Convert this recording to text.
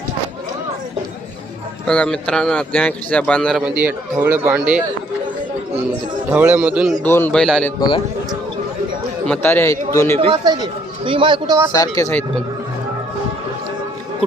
बघा मित्रांनो, गंगाखेडच्या बाजारामध्ये ढवळे बांडे, म्हणजे ढवळ्यामधून दोन बैल आलेत बघा. म्हातारे आहेत दोन्ही बी, सारखेच आहेत पण.